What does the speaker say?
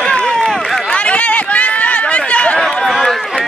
Gotta get it! Fist up! Fist up!